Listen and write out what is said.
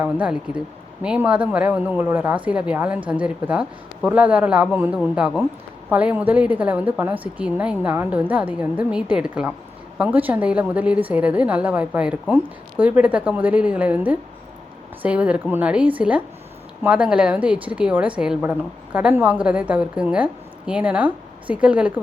வந்து அளிக்குது. மே மாதம் வரை வந்து உங்களோட ராசியில் வியாழன் சஞ்சரிப்பதால் பொருளாதார லாபம் வந்து உண்டாகும். பழைய முதலீடுகளை வந்து பணம் சிக்கின்னா இந்த ஆண்டு வந்து அதை வந்து மீட்டு எடுக்கலாம். பங்குச்சந்தையில் முதலீடு செய்கிறது நல்ல வாய்ப்பாக இருக்கும். குறிப்பிடத்தக்க முதலீடுகளை வந்து செய்வதற்கு முன்னாடி சில மாதங்களை வந்து எச்சரிக்கையோடு செயல்படணும். கடன் வாங்குறதை தவிர்க்குங்க. ஏன்னா சிக்கல்களுக்கு.